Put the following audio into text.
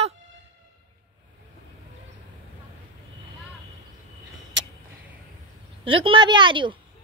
रुक, मैं भी आ रही हूँ।